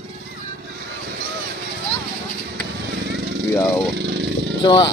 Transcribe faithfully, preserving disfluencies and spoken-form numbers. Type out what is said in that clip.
Yaw. So.